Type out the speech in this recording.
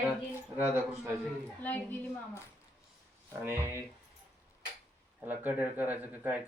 राधाकृष्णाची. Light गेली मामा. आणि ह्याला कडेर करायचं का काय?